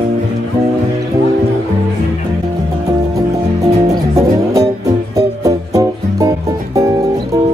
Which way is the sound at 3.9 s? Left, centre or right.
Centre.